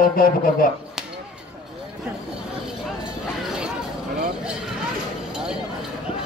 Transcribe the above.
கேட்டுக்கோங்க.